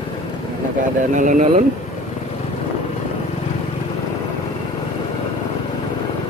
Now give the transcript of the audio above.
Gimana keadaan alun-alun?